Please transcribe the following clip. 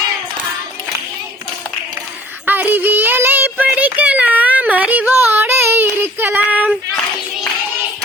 அறிவியலை படிக்கலாம், அறிவோடு இருக்கலாம்.